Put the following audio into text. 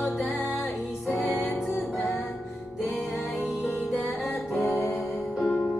大切な出会いだって。